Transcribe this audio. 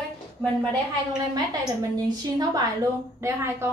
Mình mà đeo hai con len mát đây là mình nhìn xuyên thấu bài luôn, đeo hai con.